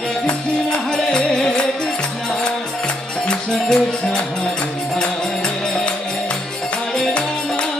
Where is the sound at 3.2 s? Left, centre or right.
Centre.